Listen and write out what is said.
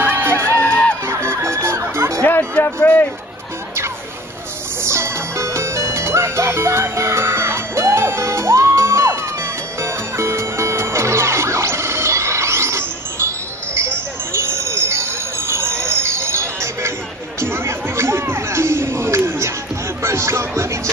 Yes, Jeffrey!